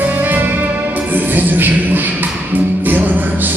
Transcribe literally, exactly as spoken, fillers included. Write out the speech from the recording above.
Видишь, już nie ma nas.